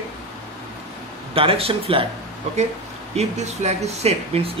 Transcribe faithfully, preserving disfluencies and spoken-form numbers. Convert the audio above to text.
Direction flag. Okay, if this flag is set, means.